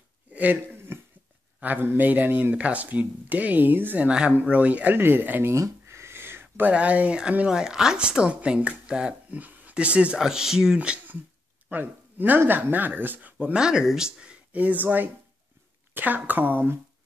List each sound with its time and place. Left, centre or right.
0.3 s a sound: right
1.6 s speech: right
5.5 s a sound: right
6.7 s a woman's voice: centre
11.7 s speech: right
13.4 s a woman's voice: centre